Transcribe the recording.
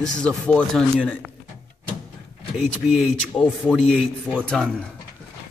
This is a 4-ton unit. HBH 048 4-ton.